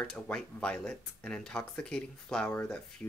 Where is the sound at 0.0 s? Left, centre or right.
Centre.